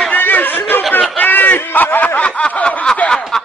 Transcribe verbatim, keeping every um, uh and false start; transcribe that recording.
It's stupid, B.